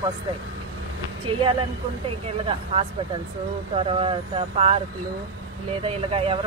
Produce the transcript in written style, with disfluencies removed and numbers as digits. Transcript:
వస్తాయి. చేయాలనుకుంటే ఇలాగా హాస్పిటల్స్, తర్వాత పార్కులు, లేదా ఇలాగ ఎవరు.